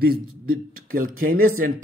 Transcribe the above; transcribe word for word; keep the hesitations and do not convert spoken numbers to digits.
This, the calcaneus and